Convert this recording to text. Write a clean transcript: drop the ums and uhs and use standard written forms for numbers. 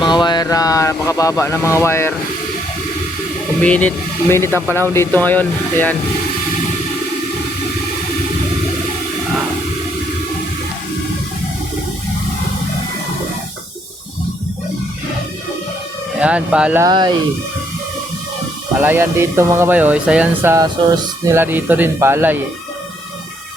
Mga wire na napakababa ng mga wire. Uminit ang panahon dito ngayon. Ayan. Ayan, palay. Palayan dito mga bayo. Isa yan sa source nila dito din, palay.